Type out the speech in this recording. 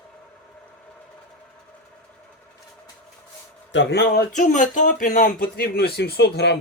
Так, на цьому етапі нам потрібно 700 грам.